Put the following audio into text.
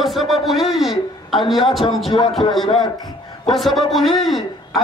Kwa sababu hii aliacha mji wake wa Iraq. Kwa sababu hii.